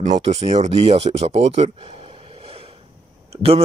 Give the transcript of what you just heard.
Notre Seigneur dit à ses apôtres,